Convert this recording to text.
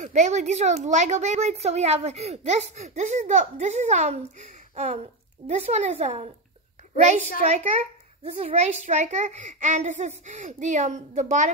Beyblade. These are Lego Beyblades. So we have this. This one is Ray Striker. This is Ray Striker, and this is the bottom.